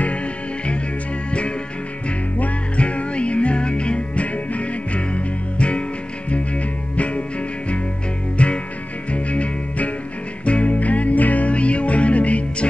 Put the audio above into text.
Why are you knocking at my door? I know you wanna be too.